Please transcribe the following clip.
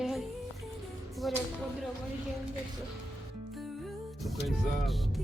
વરે કોદરો પડી ગયો અંદર તો.